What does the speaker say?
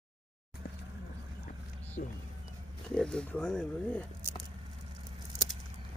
Ki etu joa nai bole.